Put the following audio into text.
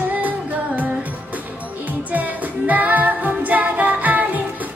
걸. 이제 나 혼자가 아닌.